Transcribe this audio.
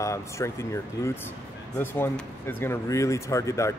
strengthen your glutes. This one is gonna really target that